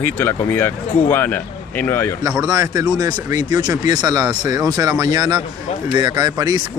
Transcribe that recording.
De la comida cubana en Nueva York. La jornada de este lunes 28 empieza a las 11 de la mañana de acá de París.